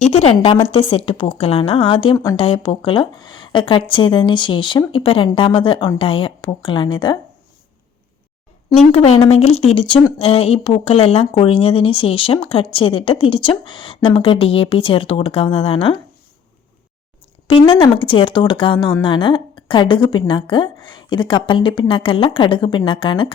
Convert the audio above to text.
ഇത് രണ്ടാമത്തെ സെറ്റ് പൂക്കളാണ്. ആദ്യം ഉണ്ടായ പൂക്കൾ കട്ട് ചെയ്തതിന് ശേഷം ഇപ്പോൾ രണ്ടാമത് ഉണ്ടായ പൂക്കളാണിത്. നിങ്ങൾക്ക് വേണമെങ്കിൽ തിരിച്ചും ഈ പൂക്കളെല്ലാം കൊഴിഞ്ഞതിന് ശേഷം കട്ട് ചെയ്തിട്ട് തിരിച്ചും നമുക്ക് DAP ചേർത്ത് കൊടുക്കാവുന്നതാണ്. പിന്നെ നമുക്ക് ചേർത്ത് കൊടുക്കാവുന്ന ഒന്നാണ് കടുക് പിണ്ണാക്ക്. ഇത് കപ്പലിന്റെ പിണ്ണാക്കല്ല, കടുക് പിണ്ണാക്കാണ്.